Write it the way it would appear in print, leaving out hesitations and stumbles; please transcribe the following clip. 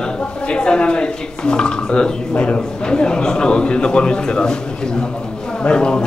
एकजनालाई। हजुर, खिच्न पर्मिसन लिएर।